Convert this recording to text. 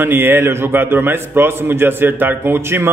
Raniele é o jogador mais próximo de acertar com o Timão.